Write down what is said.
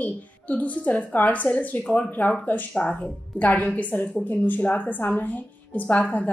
तो दूसरी तरफ car sellers record drought का शिकार है। गाड़ियों के सेलर को किन मुश्किलात का सामना है, इस बात का।